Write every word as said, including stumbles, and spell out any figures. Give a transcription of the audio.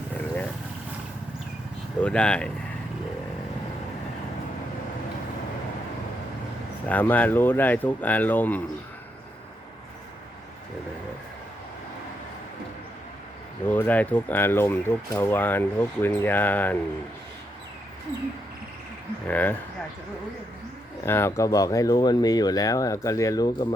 อย่างเงี้ย รู้ได้ สามารถรู้ได้ทุกอารมณ์ รู้ได้ทุกอารมณ์ทุกทวารทุกวิญญาณ ฮะ อยากจะรู้อย่างนั้น อ้าวก็บอกให้รู้มันมีอยู่แล้วก็เรียนรู้ก็มา